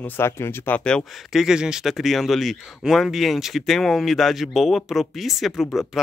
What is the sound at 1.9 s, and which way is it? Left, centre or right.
Speech, centre.